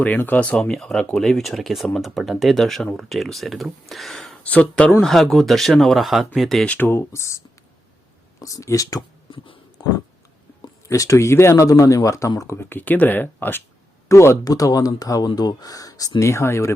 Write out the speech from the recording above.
ರೇಣುಕಾಸ್ವಾಮಿ ಅವರ ಕೊಲೆ ವಿಚಾರಕ್ಕೆ ಸಂಬಂಧಪಟ್ಟಂತೆ ದರ್ಶನ್ ಅವರು ಜೈಲು ಸೇರಿದರು. ಸೊ ತರುಣ್ ಹಾಗೂ ದರ್ಶನ್ ಅವರ ಆತ್ಮೀಯತೆ ಎಷ್ಟು ಎಷ್ಟು ಎಷ್ಟು ಇದೆ ಅನ್ನೋದನ್ನ ನೀವು ಅರ್ಥ ಮಾಡ್ಕೋಬೇಕು. ಏಕೆಂದರೆ ಅಷ್ಟು ಅದ್ಭುತವಾದಂತಹ ಒಂದು ಸ್ನೇಹ ಇವರ.